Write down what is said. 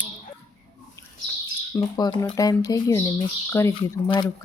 બપોરનો ટાઈમ થઈ ગયો ને મેં કરી દીધું મારું.